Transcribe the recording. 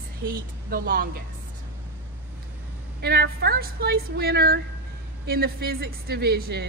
Heat the longest. And our first place winner in the physics division.